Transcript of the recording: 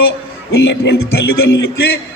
ఉన్నటువంటి తల్లిదండ్రులకి.